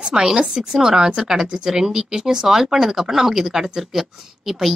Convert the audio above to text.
Minus 6ன்னு ஒரு answer கிடைச்சிச்சு. ரெண்டு ஈக்குவேஷனையும் சால்வ் பண்ணதுக்கப்புறம் நமக்கு இது கிடைச்சிருக்கு. இப்போ.